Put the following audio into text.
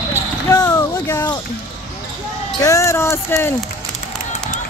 Go, look out. Good, Austin.